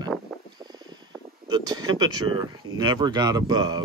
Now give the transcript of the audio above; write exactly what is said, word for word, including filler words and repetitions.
The temperature never got above.